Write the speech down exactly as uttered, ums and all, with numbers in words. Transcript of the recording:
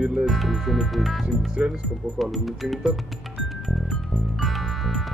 La distribución de productos industriales con poco valor nutrimental.